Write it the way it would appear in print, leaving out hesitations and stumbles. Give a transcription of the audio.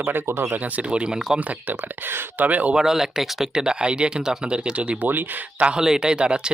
পারে, কোথাও ভ্যাকেন্সির পরিমাণ কম থাকতে পারে। তবে ওভারঅল একটা এক্সপেক্টেড আইডিয়া কিন্তু আপনাদেরকে যদি বলি, তাহলে এটাই দাঁড়াচ্ছে।